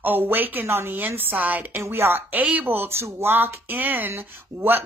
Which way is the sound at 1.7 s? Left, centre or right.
Right.